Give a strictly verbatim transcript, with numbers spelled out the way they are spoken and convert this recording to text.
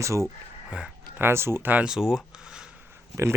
สุ ทานสุทานสู เป็น